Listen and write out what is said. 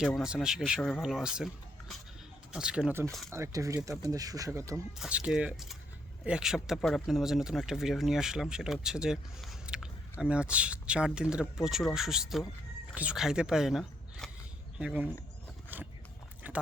কেমন আছেন? আশা করি সবাই ভালো আছেন। আজকে নতুন আরেকটা ভিডিওতে আপনাদের সুস্বাগতম। আজকে এক সপ্তাহ পর আপনাদের মাঝে নতুন একটা ভিডিও নিয়ে আসলাম। সেটা হচ্ছে যে আমি আজ 4 দিন ধরে প্রচুর অসুস্থ, কিছু খাইতে পারি না এবং।